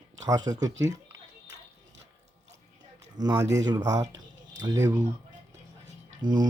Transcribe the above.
খাওয়া শেষ করছি। মা দিয়েছিল ভাত, লেবু, নুন।